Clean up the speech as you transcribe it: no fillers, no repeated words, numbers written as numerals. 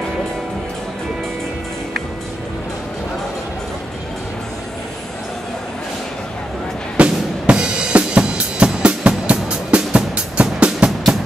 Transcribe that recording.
(no speech)